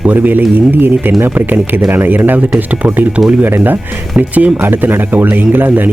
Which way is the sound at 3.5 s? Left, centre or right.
Right.